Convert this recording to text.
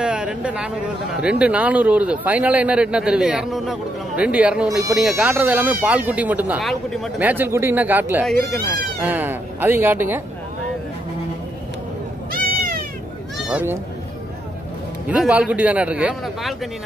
2,400 வருதுண்ணா. 2,400 வருது. ஃபைனலாக என்ன ரேட்னா தருவீங்க? 200 கொடுக்கலாம். 2,200. இப்போ நீங்கள் காட்டுறது எல்லாமே பால் குட்டி மட்டும்தான். பால் குட்டி மட்டும். மேய்ச்சல் குட்டி இன்னும் காட்டல. இருக்குண்ணா. அதையும் காட்டுங்க. பாருங்க, இதுவும் பால் குட்டி தானே இருக்கு. பால்.